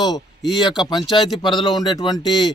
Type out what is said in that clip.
ఈ యొక్క పంచాయతీ పరిధిలో ఉండేటువంటి